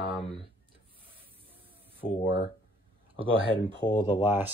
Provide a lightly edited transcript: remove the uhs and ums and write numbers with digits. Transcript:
4. I'll go ahead and pull the last